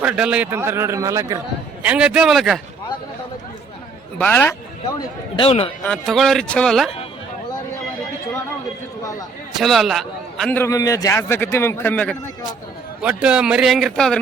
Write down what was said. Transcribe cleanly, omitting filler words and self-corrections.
Dull ಆಗೈತೆ ಅಂತಾರೆ ನೋಡ್ರಿ ಮಾಲಕರು. ಹೆಂಗೈತೆ ಮಾಲಕ? ಭಾಳ ಡೌನ್. ತಗೊಳ್ಳೋರಿ ಚಲೋ ಅಲ್ಲ? ಚಲೋ ಅಲ್ಲ ಅಂದ್ರೆ ಒಮ್ಮೊಮ್ಮೆ ಜಾಸ್ತಿ ಆಕತಿ, ಒಮ್ಮೊಮ್ಮೆ ಕಮ್ಮಿ ಆಗತ್ತೆ. ಒಟ್ಟು ಮರಿ ಹೆಂಗಿರ್ತಾವ ಅದ್ರ.